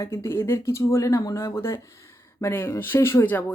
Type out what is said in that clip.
কিন্তু এদের কিছু হলে না মনে হয় বোধহয় মানে শেষ হয়ে যাব।